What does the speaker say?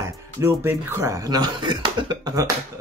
Little baby cry. No.